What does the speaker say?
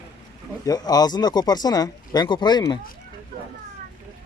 Ya ağzını da koparsana. Ben koparayım mı?